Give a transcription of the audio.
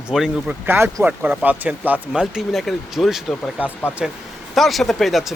Boring উপর কাট work করা পাচ্ছেন, প্লাস মাল্টিমিনাকের জরি সুতোর উপরে কাজ পাচ্ছেন। তার সাথে পেয়ে যাচ্ছেন।